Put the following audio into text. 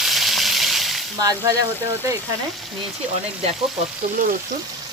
মাছ ভাজা হতে হতে এখানে নিয়েছি অনেক, দেখো কতগুলো রসুন।